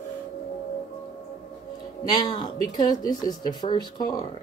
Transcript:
Now, because this is the first card,